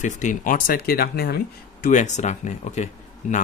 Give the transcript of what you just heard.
15। Odd side के राख्ने हामी? 2x राख्ने। ओके।